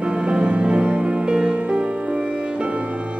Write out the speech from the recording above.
(no speech)